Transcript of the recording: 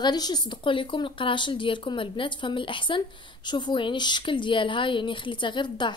غاديش يصدقوا لكم القراشل ديالكم البنات. فمن الأحسن شوفوا يعني الشكل ديالها، يعني خليتها غير تضاعف.